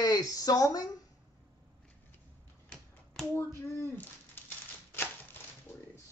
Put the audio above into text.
Salming. Poor G.